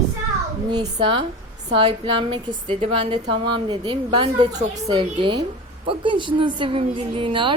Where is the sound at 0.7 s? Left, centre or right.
Centre.